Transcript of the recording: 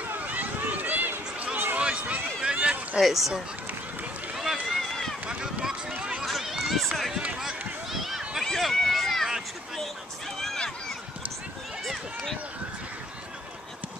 It's.